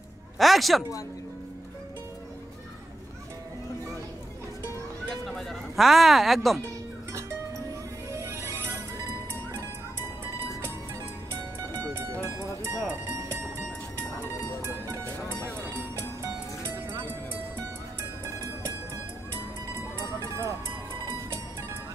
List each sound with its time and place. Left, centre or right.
0.4 s speech: centre
5.5 s speech: centre
8.1 s music: right
11.9 s music: right
16.2 s music: right
20.2 s music: right